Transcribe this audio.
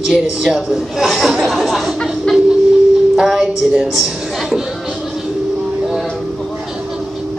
Janis Joplin. I didn't.